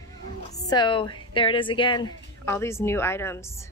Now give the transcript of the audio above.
So there it is again, all these new items.